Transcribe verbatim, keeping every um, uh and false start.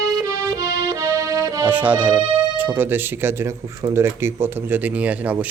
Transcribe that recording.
অসাধারণ, ছোটদের শেখার জন্য খুব সুন্দর একটি, প্রথম যদি নিয়ে আসেন অবশ্যই।